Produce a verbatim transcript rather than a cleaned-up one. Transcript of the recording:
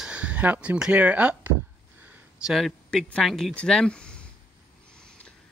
Helped him clear it up. So big thank you to them.